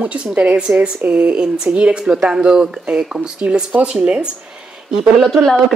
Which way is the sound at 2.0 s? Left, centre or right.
Centre.